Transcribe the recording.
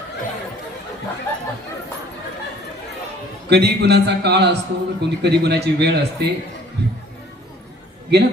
कधी कुणाचा काळ असतो, कधी कुणाची वेळ असते. गेल्या.